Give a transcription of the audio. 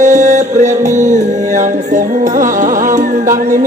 เปรียกเนียงทรงงามดังนิ